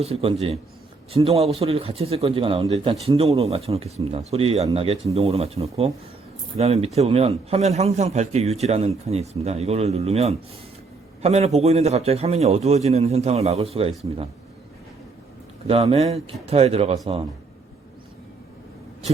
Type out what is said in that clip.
쓸 건지, 진동하고 소리를 같이 쓸 건지가 나오는데 일단 진동으로 맞춰 놓겠습니다. 소리 안 나게 진동으로 맞춰 놓고, 그 다음에 밑에 보면 화면 항상 밝게 유지라는 칸이 있습니다. 이거를 누르면 화면을 보고 있는데 갑자기 화면이 어두워지는 현상을 막을 수가 있습니다. 그 다음에 기타에 들어가서.